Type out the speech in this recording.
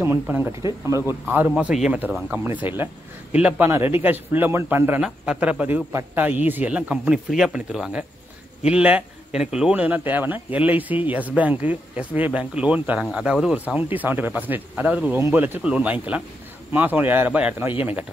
முன்பணம் கட்டிட்டு நம்மளுக்கு ஒரு 6 மாதம் இஎம்ஐ தருவாங்க கம்பெனி சைடில். இல்லைப்பா நான் ready cash full amount பண்ணுறேன்னா பத்திரப்பதிவு, பட்டா, ஈஸி எல்லாம் கம்பெனி ஃப்ரீயாக பண்ணி தருவாங்க. இல்லை எனக்கு லோன் எதுனா தேவைன்னா LIC, Yes bank, SBI bank loan தராங்க. அதாவது ஒரு 70-75%, அதாவது ஒரு 9 லட்சத்துக்கு லோன் வாங்கிக்கலாம். மாதம் ஒரு 7,000 ரூபாய் 7,000 இஎம்ஐ கட்டுறாங்க.